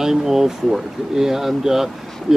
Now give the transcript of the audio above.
I'm all for it. And